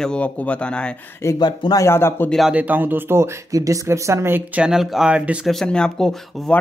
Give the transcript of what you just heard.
है वो आपको बताना है। एक बार पुनः याद आपको दिला देता हूं दोस्तों कि डिस्क्रिप्शन में एक चैनल, डिस्क्रिप्शन में आपको।